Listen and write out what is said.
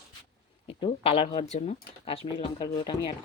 একটু কালার হওয়ার জন্য কাশ্মীরি লঙ্কার গুঁড়োটা আমি অ্যাড।